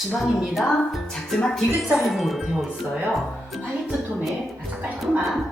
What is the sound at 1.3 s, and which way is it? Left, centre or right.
Speech, centre.